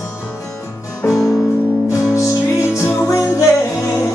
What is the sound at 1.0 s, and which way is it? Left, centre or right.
Music, centre.